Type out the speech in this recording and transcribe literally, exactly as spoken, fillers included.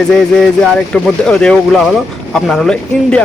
যে যে যে আরেকটুর মধ্যে ওই যে ওগুলো হলো আপনার হলো ইন্ডিয়ান।